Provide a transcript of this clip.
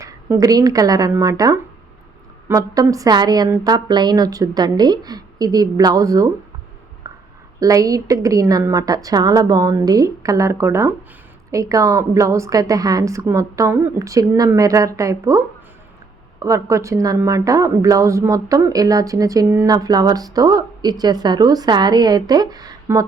Green colour అనమాట. మొత్తం శారీ అంతా ప్లెయిన్ వచ్చుద్దండి. ఇది blouse light green అనమాట. చాలా బాగుంది కలర్ కూడా. ఇక బ్లౌజ్కి అయితే హ్యాండ్స్కి మొత్తం చిన్న mirror type work వచ్చిందనమాట. బ్లౌజ్ మొత్తం ఇలా చిన్న చిన్న ఫ్లవర్స్తో ఇచ్చేసారు. శారీ అయితే మొత్తం.